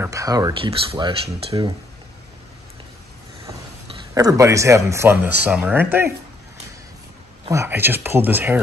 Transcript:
Our power keeps flashing too. Everybody's having fun this summer, aren't they? Wow, I just pulled this hair.